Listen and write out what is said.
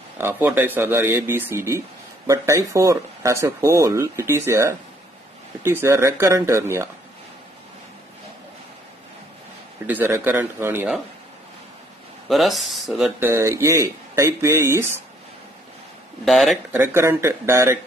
Four types are there, A, B, C, D. But type 4 as a whole, it is a recurrent hernia. It is a recurrent hernia. Whereas that A, type A is direct, recurrent direct.